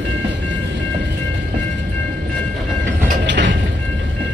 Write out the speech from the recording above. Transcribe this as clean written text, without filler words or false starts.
(no speech)